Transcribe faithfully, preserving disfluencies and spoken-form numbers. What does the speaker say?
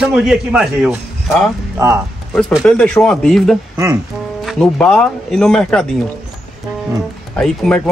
No dia que mais eu. Tá? Tá. Pois pronto, ele deixou uma dívida hum. no bar e no mercadinho. Hum. Aí como é que